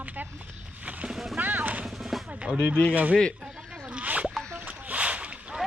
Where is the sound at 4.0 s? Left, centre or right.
Right.